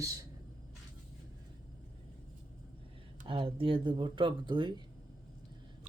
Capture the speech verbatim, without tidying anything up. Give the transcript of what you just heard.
আর দিয়ে দেবো টক দই।